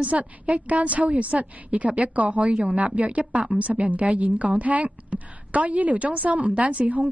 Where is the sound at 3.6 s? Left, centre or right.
Right.